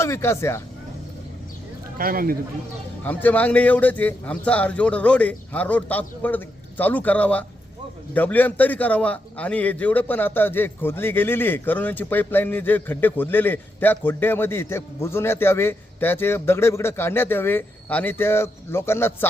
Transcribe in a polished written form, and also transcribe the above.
विकास या. काय मागणी तुमची? आमचे मागणे एवढेच आहे, आमचा आरजोड रोड आहे, हा रोड तात्काळ चालू करावा, WM तरी करावा. आणि हे जेवढे पण आता जे खोदली गेलेली आहे करोनाची पाईपलाईननी जे खड्डे खोदलेले, त्या खड्ड्यामध्ये ते बुजवण्यात यावे, त्याचे दगडे बिगडे काढण्यात यावे आणि त्या लोकांना.